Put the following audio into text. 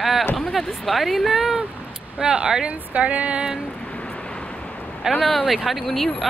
Oh my god, this lighting now? We're at Arden's Garden. I don't know, like, how do, when you